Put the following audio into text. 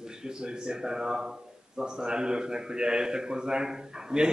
És köszönjük szépen az asztalnál ülőknek, hogy eljöttek hozzánk. Mi egy